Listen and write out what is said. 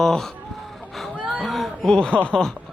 우와.